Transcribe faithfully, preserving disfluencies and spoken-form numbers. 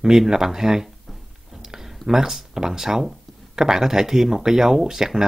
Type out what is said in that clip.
Min là bằng hai, max là bằng sáu. Các bạn có thể thêm một cái dấu sẹt n.